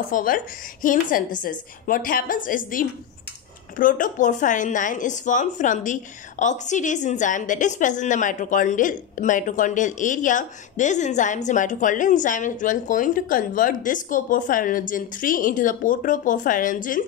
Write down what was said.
Of our heme synthesis. What happens is the protoporphyrin 9 is formed from the oxidase enzyme that is present in the mitochondrial area. This enzyme is a mitochondrial enzyme and it will going to convert this coproporphyrinogen 3 into the protoporphyrinogen.